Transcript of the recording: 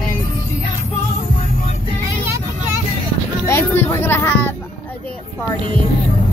Basically, we're gonna have a dance party.